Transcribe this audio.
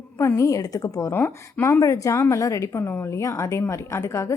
பண்ணி எடுத்துக்க போகிறோம். மாம்பழ ஜாமெல்லாம் ரெடி பண்ணுவோம் இல்லையா, அதே மாதிரி. அதுக்காக.